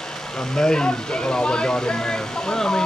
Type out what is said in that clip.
Amazed at what all they got in there. Well, I mean,